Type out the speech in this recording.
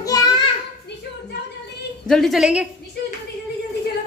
जल्दी चलेंगे। जल्दी जल्दी जल्दी चलो।